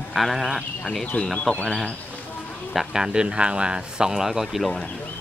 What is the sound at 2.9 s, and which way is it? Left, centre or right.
Speech, right.